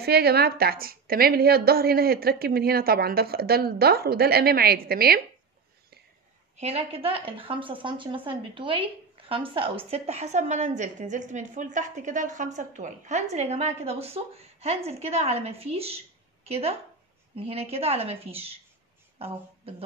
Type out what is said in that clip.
يا جماعة بتاعتي، تمام، اللي هي الظهر هنا هيتركب من هنا طبعا، ده الظهر وده الامام عادي، تمام. هنا كده ال5 سنتي مثلا بتوعي، 5 أو 6 حسب ما أنا نزلت من فوق لتحت كده ال5 بتوعي. هنزل يا جماعة كده، بصوا هنزل كده على ما فيش كده، من هنا كده على ما فيش اهو.